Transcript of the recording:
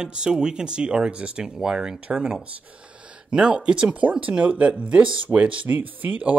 So we can see our existing wiring terminals. Now, it's important to note that this switch, the Feet